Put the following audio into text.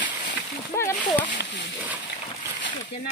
ช่วยกันขัว